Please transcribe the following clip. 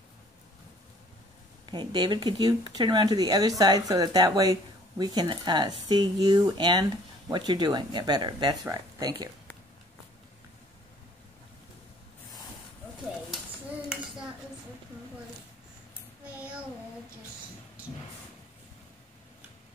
Okay, David, could you turn around to the other side so that that way we can see you and what you're doing. Yeah, better. That's right. Thank you. Okay, since that was a complete fail, we'll just.